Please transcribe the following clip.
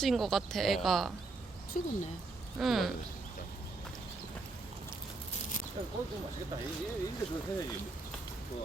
것 같아, 애가. 죽었네. 응. 고기 맛있겠다. 이래 그 해야지.